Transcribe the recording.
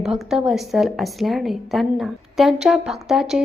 भक्तवत्सल असल्याने त्यांना त्यांच्या भक्ताचे.